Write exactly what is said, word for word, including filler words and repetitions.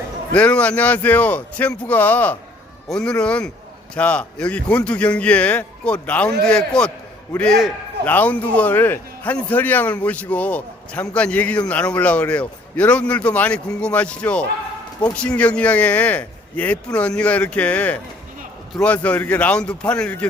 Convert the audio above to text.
네, 여러분 안녕하세요. 챔프가 오늘은 자, 여기 권투 경기의 꽃, 라운드의 꽃, 우리 라운드걸 한설희 양을 모시고 잠깐 얘기 좀 나눠보려고 그래요. 여러분들도 많이 궁금하시죠? 복싱 경기장에 예쁜 언니가 이렇게 들어와서 이렇게 라운드 판을 이렇게.